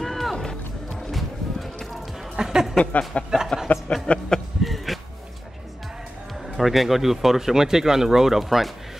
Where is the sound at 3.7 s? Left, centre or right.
Centre.